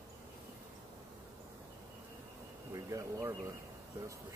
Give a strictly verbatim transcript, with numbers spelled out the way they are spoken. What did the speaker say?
We've got larvae, that's for